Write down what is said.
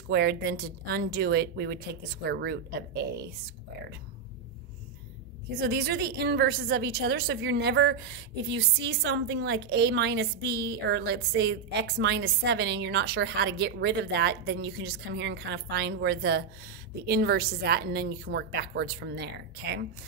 Squared. Then to undo it, we would take the square root of a squared. Okay, so these are the inverses of each other. So if you see something like a minus b, or let's say x minus 7, and you're not sure how to get rid of that, then you can just come here and kind of find where the inverse is at, and then you can work backwards from there, okay?